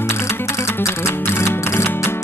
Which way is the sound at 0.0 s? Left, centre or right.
Left.